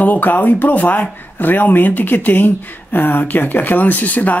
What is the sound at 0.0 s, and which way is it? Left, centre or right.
Speech, left.